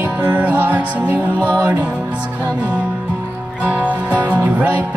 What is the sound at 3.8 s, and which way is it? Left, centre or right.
Music, centre.